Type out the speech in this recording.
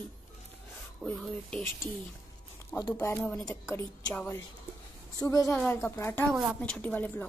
ओए होए टेस्टी। और दोपहर में बने थे कड़ी चावल, सुबह से का पराठा और आपने छठी वाले ब्लॉग।